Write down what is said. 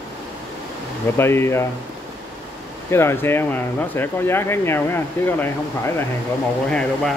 Và tùy cái đời xe mà nó sẽ có giá khác nhau nha, chứ cái này không phải là hàng loại 1, loại 2, loại 3.